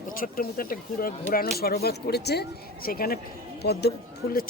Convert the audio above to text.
ছোট্ট মতো একটা ঘোরানো সরোবর করেছে, সেখানে পদ্ম ফুলের।